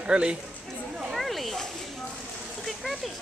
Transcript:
Hurley. Hurley. Look at Crappy.